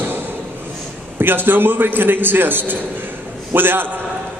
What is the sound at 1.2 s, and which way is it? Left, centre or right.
A man's voice, right.